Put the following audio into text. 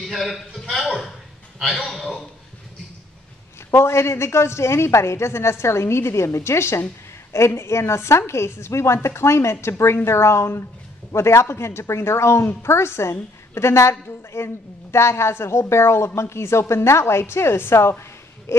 He had the power. I don't know. Well, and it goes to anybody. It doesn't necessarily need to be a magician. And in some cases, we want the claimant to bring their own, well, the applicant to bring their own person, but then that has a whole barrel of monkeys open that way too. So.